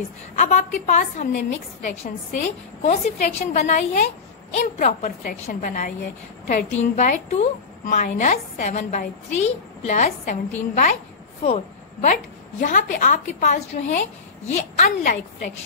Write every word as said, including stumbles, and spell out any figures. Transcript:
अब आपके पास हमने मिक्स फ्रैक्शन से कौन सी फ्रैक्शन बनाई है? इम्प्रॉपर फ्रैक्शन बनाई है। Thirteen by two minus seven by three plus seventeen by four. But यहाँ पे आपके पास जो है ये अनलाइक फ्रैक्शन।